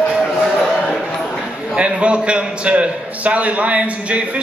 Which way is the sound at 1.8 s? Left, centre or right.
Right.